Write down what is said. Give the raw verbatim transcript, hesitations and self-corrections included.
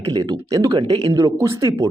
లేదు. ఎందుకంటే ఇందులో కుస్తీ పోటీ.